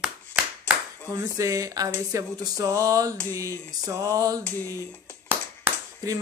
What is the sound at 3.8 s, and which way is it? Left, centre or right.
Music, right.